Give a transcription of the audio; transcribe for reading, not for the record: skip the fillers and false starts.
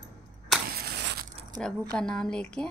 प्रभु का नाम लेके।